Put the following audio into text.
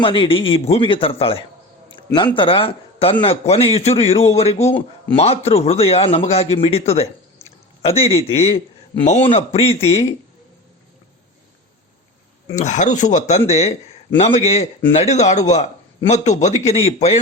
ನೀಡಿ ಈ ಭೂಮಿಗೆ ತರ್ತಾಳೆ. ನಂತರ ತನ್ನ ಕೊನೆಯುಸಿರು ಇರುವವರೆಗೂ ಮಾತೃ ಹೃದಯ ನಮಗಾಗಿ ಮಿಡಿತದೆ. ಅದೇ ರೀತಿ ಮೌನ ಪ್ರೀತಿ ಹರಸುವ ತಂದೆ ನಮಗೆ ನಡೆದಾಡುವ ಮತ್ತು ಬದುಕಿನ ಈ ಪಯಣ.